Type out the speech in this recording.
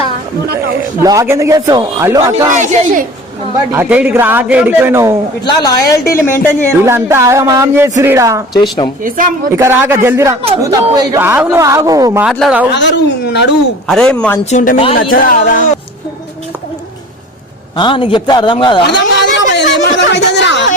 Black ఎందుకు చేస్తావు? Hello అక్క, అక్క ఇడికి రా, అక్క ఇడికి పోయినావు. ఇట్లా లాయల్టీలు మెయింటైన్ చేయాలి. వీళ్ళంతా ఆగమాం చేసిరీడా. చేసినాం. చేసాం. ఇక రాక, జల్దీ రా. నువ్వు తప్పు చేసినావు. ఆగు, నువ్వు ఆగు, మాట్లాడావు. ఆగరు, నువ్వు నడు. అరే మంచి ఉంటే మీకు నచ్చదా రా? నీకు చెప్తే అర్థం కాదా? అర్థం కాదురా భయ్, ఏం అర్థమవుతుందిరా?